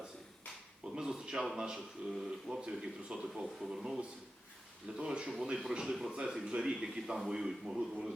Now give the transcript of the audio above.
От ми зустрічали наших хлопців, які в 300-й полк повернулися, для того, щоб вони пройшли процес і вже рік, які там воюють, могли повернутися.